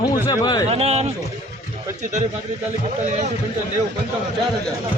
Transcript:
શું છે ભાઈ? 25, 30, 35, 40, 45, 80, 95, 90, 95, 4000.